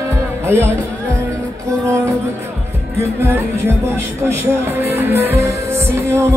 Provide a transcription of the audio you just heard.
Hayaller kurardık günlerce baş başa. Seni.